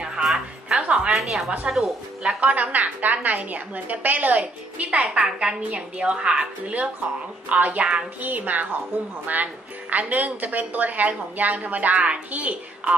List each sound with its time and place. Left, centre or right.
0.0 s music: centre
1.1 s a woman's voice: centre
2.4 s a woman's voice: right
7.4 s a woman's voice: right